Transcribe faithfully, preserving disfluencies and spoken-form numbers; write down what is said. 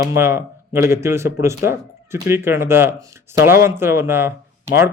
ನಮ್ಮಗಳಿಗೆ ತಿಳಿಸಪಡಿಸ್ತಾ ಚಿತ್ರೀಕರಣದ ಸ್ಥಳಾಂತರವನ್ನು. ಮಾಡಿ.